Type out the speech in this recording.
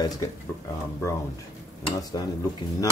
Get browned. You understand? It looking nice.